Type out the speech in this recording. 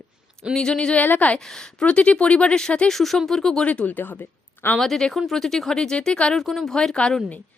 নিজ নিজ এলাকায় প্রতিটি পরিবারের সাথে সুসম্পর্ক গড়ে তুলতে হবে। আমাদের এখন প্রতিটি ঘরে যেতে কারোর কোনো ভয়ের কারণ নেই।